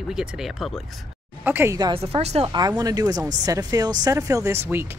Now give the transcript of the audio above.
We get today at Publix. Okay, you guys, the first sale I want to do is on Cetaphil. Cetaphil this week.